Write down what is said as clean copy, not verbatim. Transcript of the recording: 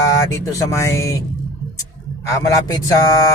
Dito sa may malapit sa